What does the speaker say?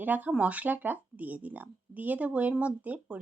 রাখা মশলাটা দিয়ে দিলাম। দিয়ে দেবো এর মধ্যে।